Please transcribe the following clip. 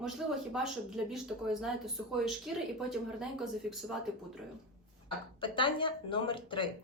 Можливо, хіба що для більш такої, знаєте, сухої шкіри, і потім гарненько зафіксувати пудрою. Так, питання номер 3.